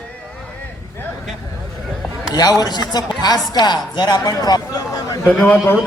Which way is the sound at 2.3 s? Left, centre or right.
Left.